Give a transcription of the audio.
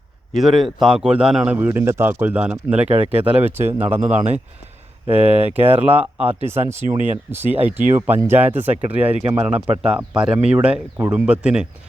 ഇതൊരു താക്കോൽദാനാണ്, വീടിന്റെ താക്കോൽദാനം. ഇന്നലെ കിഴക്കേത്തല വെച്ച് നടന്നതാണ്. Kerala artisans union CITU panchayat secretary ആയിരിക്കാൻ മരണപ്പെട്ട പരമയുടെ കുടുംബത്തിന്